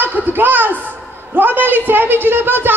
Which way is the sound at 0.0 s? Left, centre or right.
Right.